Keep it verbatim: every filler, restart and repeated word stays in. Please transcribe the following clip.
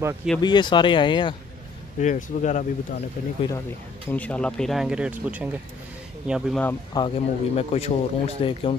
बाकी अभी ये सारे आए हैं, रेट्स वगैरह भी बताने पर नहीं कोई राज़ी। इंशाल्लाह फिर आएंगे, रेट्स पूछेंगे। या भी मैं आगे मूवी में कुछ और ऊँट देख के।